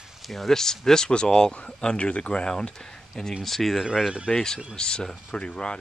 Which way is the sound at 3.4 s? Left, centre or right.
Centre.